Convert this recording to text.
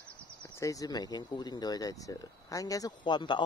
这一只每天固定都会在这，它应该是獾吧？哦。